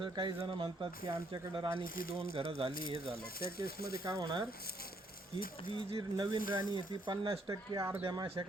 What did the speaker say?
काही जण म्हणतात की आमच्याकडं राणीची दोन घरं झाली, हे झालं. त्या केसमध्ये काय होणार की ती जी नवीन राणी आहे ती 50% अर्ध्या माश्या.